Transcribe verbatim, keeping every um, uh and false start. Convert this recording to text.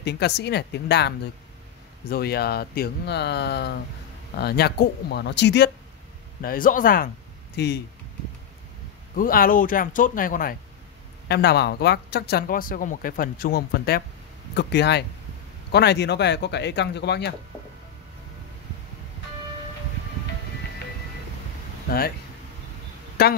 Tiếng ca sĩ này, tiếng đàn rồi rồi uh, tiếng uh, uh, nhạc cụ mà nó chi tiết đấy, rõ ràng thì cứ alo cho em chốt ngay con này. Em đảm bảo các bác chắc chắn các bác sẽ có một cái phần trung âm, phần tép cực kỳ hay. Con này thì nó về có cả e căng cho các bác nhá. Đấy. Căng.